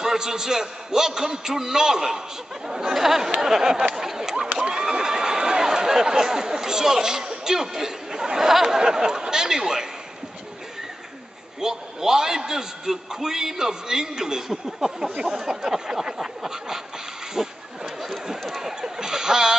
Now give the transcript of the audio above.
Person said, "Welcome to Nawlins." So stupid. Anyway, why does the Queen of England have